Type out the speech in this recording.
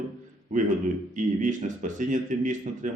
вигоду, і вічне спасіння ти міцно тримай.